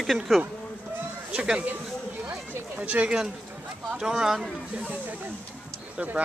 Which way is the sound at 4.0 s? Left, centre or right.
Centre.